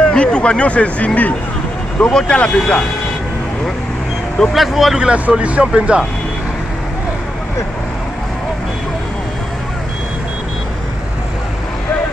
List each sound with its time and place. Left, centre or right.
0.1 s speech: centre
4.4 s speech: centre
4.9 s speech: centre